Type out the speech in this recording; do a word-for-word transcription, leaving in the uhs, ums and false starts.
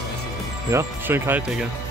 Ja, schön kalt, Digga.